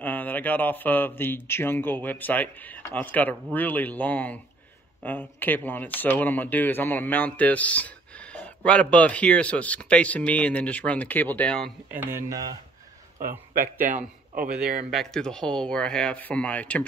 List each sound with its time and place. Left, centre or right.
0.0 s a man's voice: centre
11.9 s speech: centre
13.8 s a man's voice: right
14.9 s speech: centre